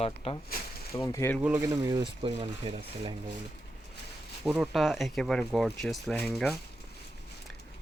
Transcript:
কালারটা এবং ঘেরগুলো কিন্তু হিউজ পরিমাণ ঘের আছে লেহেঙ্গাগুলো। পুরোটা একেবারে গর্জিয়াস লেহেঙ্গা।